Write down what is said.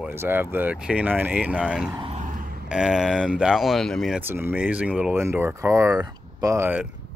I have the K989, and that one, I mean, it's an amazing little indoor car, but